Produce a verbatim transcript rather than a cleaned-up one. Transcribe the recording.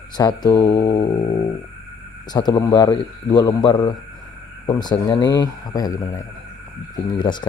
Satu satu lembar, dua lembar, oh, misalnya nih apa ya, gimana ya ini jelaskan.